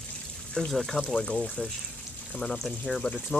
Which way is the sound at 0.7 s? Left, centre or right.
Centre.